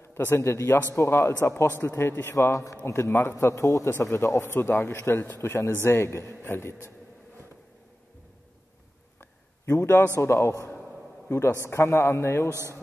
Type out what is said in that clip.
Dass er in der Diaspora als Apostel tätig war und den Martertod, deshalb wird er oft so dargestellt, durch eine Säge erlitt. Judas oder auch Judas Kananäus,